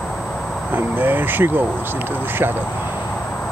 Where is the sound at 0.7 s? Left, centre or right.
Right.